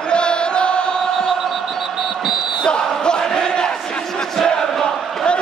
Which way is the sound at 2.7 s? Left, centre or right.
Left.